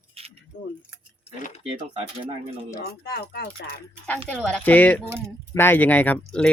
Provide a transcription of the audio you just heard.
นู่น เจต้องสายพญานาคแน่นอนเลย 2993 ช่างจรวดอะ เจ๊ คนมีบุญ ได้ยังไงครับเล